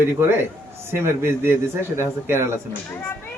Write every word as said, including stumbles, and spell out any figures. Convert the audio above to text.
তৈরি করে সিমের বীজ দিয়ে দিছে, সেটা হচ্ছে কেরালা সিমের বীজ।